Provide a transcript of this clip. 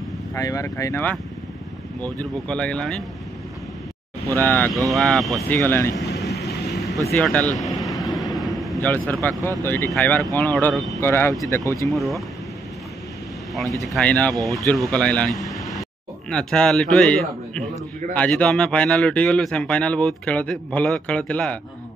ଖାଇବାର ଖାଇନେବା, ବହୁତ ଜୋର ଭୋକ ଲାଗିଲାଣି। ପୁରା ଆଗୁଆ ପଶିଗଲାଣି ଖୁସି ହୋଟେଲ ଜଳେଶ୍ୱର ପାଖ। ତ ଏଇଠି ଖାଇବାର କ'ଣ ଅର୍ଡ଼ର କରାହେଉଛି ଦେଖାଉଛି ମୁଁ, ରୁହ। କ'ଣ କିଛି ଖାଇନେବା, ବହୁତ ଜୋର ଭୋକ ଲାଗିଲାଣି। ଆଚ୍ଛା ଲିଟୁ ଭାଇ, ଆଜି ତ ଆମେ ଫାଇନାଲ ଉଠିଗଲୁ। ସେମିଫାଇନାଲ ବହୁତ ଖେଳ ଭଲ ଖେଳ ଥିଲା।